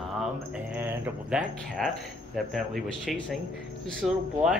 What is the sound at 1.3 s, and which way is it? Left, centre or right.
Speech, centre.